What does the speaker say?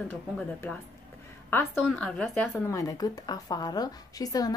Într-o pungă de plastic. Aston ar vrea să iasă numai decât afară și să.